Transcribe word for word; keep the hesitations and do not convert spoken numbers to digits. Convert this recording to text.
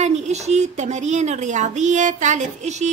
ثاني إشي التمارين الرياضية، ثالث إشي.